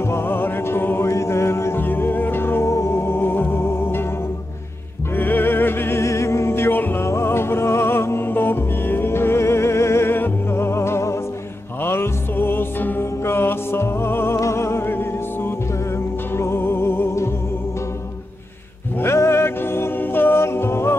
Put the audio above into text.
Barco y del hierro, el indio labrando piedras, alzó su casa y su templo. Fecundo.